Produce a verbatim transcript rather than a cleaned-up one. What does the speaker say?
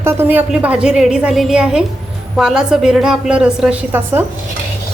आता तुम्ही आपली भाजी रेडी झालेली आहे. वालाचं बिरडं आपलं रसरशीत असं.